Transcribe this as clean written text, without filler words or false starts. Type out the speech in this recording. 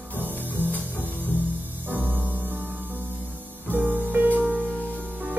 (no speech)